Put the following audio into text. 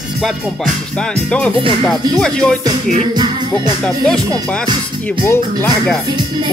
Quatro compassos, tá? Então eu vou contar duas de 8 aqui, vou contar dois compassos e vou largar.